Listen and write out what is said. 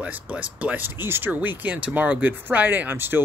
Blessed, blessed, blessed Easter weekend. Tomorrow, Good Friday. I'm still